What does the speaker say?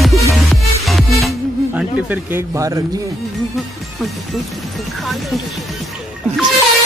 Aunty फिर cake बाहर रख दिए।